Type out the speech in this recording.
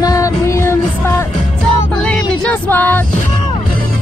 Not we in the spot. Don't believe me, just watch.